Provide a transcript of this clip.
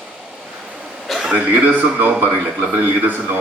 അത് ലീഡേഴ്സും നോ പറയില്ല, ക്ലബിലെ ലീഡേഴ്സും നോ.